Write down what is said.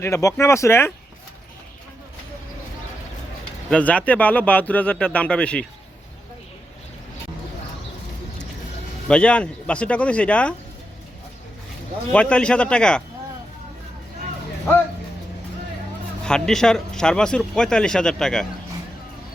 এটা বকনা বাছুর, হ্যাঁ? এটা যাতে ভালো, 72,000 টাকার দামটা বেশি। ভাইজান, বাছুরটা কত হয়েছে এটা? 45,000 টাকা। হাড্ডি সার সার বাছুর 45,000 টাকা।